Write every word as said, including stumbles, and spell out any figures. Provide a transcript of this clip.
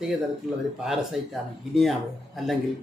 പ്രത്യേക തരത്തിലുള്ള ഒരു പാരസൈറ്റാണ് ഗിനിയ വേം അല്ലെങ്കിൽ.